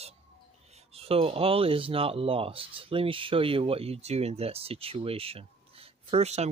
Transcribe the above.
So all is not lost. Let me show you what you do in that situation. First, I'm